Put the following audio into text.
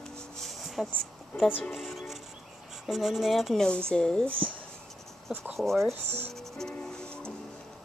And then they have noses, of course.